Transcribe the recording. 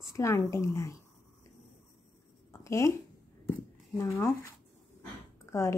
Slanting line. Okay, now curl.